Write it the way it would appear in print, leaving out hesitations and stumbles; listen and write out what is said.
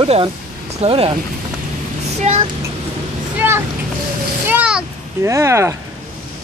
Slow down. Slow down. Truck, truck, truck. Yeah.